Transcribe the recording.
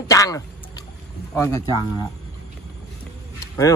จาง อ่อนกับจางละ